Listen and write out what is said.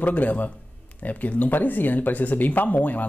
Programa. Porque não parecia, né? Ele parecia ser bem pamonha lá.